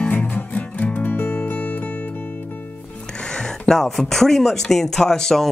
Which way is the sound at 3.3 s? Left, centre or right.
Centre.